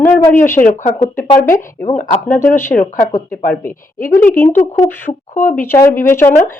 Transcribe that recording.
আপনার বাড়িও সে রক্ষা করতে পারবে এবং আপনাদেরও সে রক্ষা করতে পারবে। এগুলি কিন্তু খুব সূক্ষ্ম বিচার বিবেচনা।